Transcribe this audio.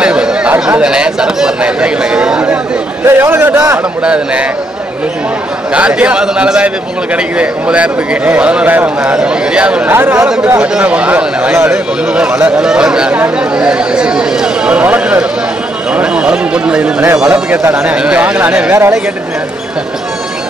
ஆறு தானே சரக்கு வரணும். எவ்வளோ கேட்டா போட முடியாதுண்ணே. கார்த்திகை மாதம்னாலதான் இது உங்களுக்கு கிடைக்குது. 9,000க்கு 11,000 தெரியாது. வளர்ப்பு கேட்டானே இங்க வாங்கலானே, வேற ஆளே கேட்டுட்டேன்.